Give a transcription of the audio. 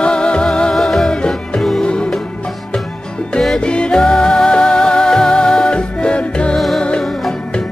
A cruz, pedirás perdão.